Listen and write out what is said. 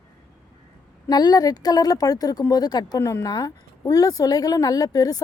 நல்ல ரெட் கலரில் பழுத்திருக்கும் போது கட் பண்ணோம்னா உள்ள சுளைகளும் நல்ல பெருசாக.